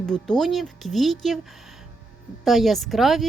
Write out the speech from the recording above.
Бутонів, квітів та яскраві.